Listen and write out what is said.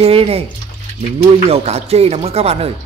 Trê này, mình nuôi nhiều cá trê lắm các bạn ơi.